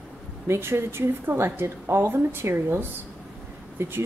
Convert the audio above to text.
Make sure that you have collected all the materials that you